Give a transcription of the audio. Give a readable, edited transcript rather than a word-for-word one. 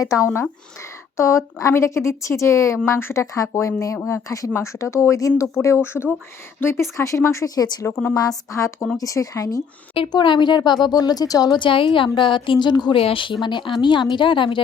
তাও না। তো আমিরাকে দিচ্ছি যে মাংসটা খাক ও এমনি খাসির মাংসটা। তো ওই দিন দুপুরে ও শুধু 2 পিস খাসির মাংসই খেয়েছিল, কোনো মাছ ভাত কোনো কিছুই খায়নি। এরপর আমিরার বাবা বলল যে চলো যাই, আমরা তিনজন ঘুরে আসি, মানে আমি, আমিরা আর আমিরার।